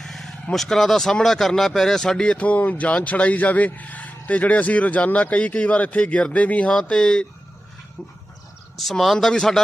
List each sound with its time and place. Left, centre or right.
0.0 s vehicle: centre
0.5 s speech: centre
8.8 s speech: centre